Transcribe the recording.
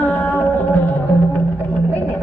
ว เห็นไหมเนี่ย